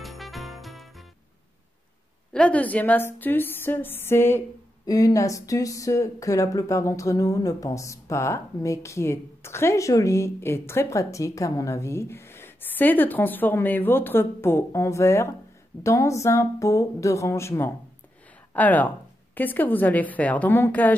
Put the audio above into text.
La deuxième astuce, c'est une astuce que la plupart d'entre nous ne pensent pas, mais qui est très jolie et très pratique à mon avis. C'est de transformer votre pot en verre dans un pot de rangement. Alors, qu'est-ce que vous allez faire? Dans mon cas,